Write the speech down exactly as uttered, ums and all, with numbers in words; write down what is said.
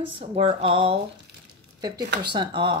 Were all fifty percent off.